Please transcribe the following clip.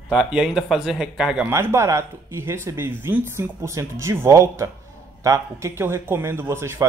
Tá? E ainda fazer recarga mais barato e receber 25% de volta, tá? O que que eu recomendo vocês